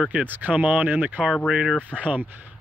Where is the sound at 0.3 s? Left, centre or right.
Right.